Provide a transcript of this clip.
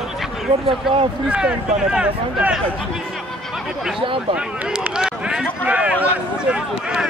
Tulikuwa tunavaa freestyle bana, tunavanga mpaka chini. Shamba. Usiku.